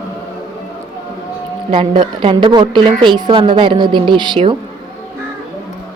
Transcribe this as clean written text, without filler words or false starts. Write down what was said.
രണ്ട് പോട്ടിലും ഫേസ് വന്നതായിരുന്നു ഇതിന്റെ ഇഷ്യൂ.